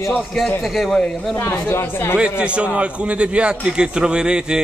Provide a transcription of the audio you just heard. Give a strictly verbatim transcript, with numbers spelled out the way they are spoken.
So che che vuoi, a me non mi Questi sono alcuni dei piatti che troverete.